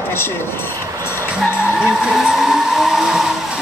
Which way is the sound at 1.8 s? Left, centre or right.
Centre.